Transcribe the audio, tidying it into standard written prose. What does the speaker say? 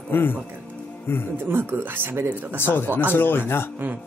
うまく喋れるとかさ。そうだよな、それ多いな。うん。